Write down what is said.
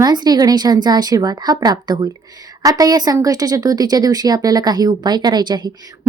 श्री गणेशांचा आशीर्वाद हा प्राप्त होईल. आता या संकष्ट चतुर्थीच्या दिवशी आपल्याला काही उपाय करायचे आहे.